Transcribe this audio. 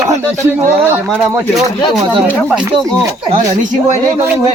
જમાનામાં કેવો ગીતો હતો. હા, હનીસિંહ હોય નહીં કરવું.